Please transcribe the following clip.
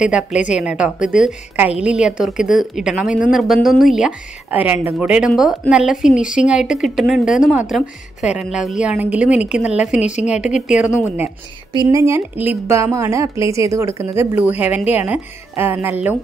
ഇത് അപ്ലൈ ചെയ്യണം കേട്ടോ. അപ്പോൾ ഇത് കയ്യിലില്ലാത്തവർക്ക് ഇത് ഇടണമെന്ന് നിർബന്ധമൊന്നുമില്ല. രണ്ടും കൂടെ ഇടുമ്പോൾ നല്ല ഫിനിഷിംഗ് ആയിട്ട് കിട്ടുന്നുണ്ട് എന്ന് മാത്രം. Fair and lovely ആണെങ്കിലും എനിക്ക് നല്ല ഫിനിഷിംഗ് ആയിട്ട് കിട്ടിയായിരുന്നു മുന്നേ. പിന്നെ ഞാൻ ലിപ് ബാമാണ് അപ്ലൈ ചെയ്ത് കൊടുക്കുന്നത്. ബ്ലൂ ഹെവന്റെ ആണ്. നല്ലോണം.